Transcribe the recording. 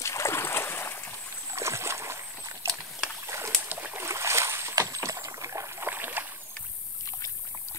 (no speech)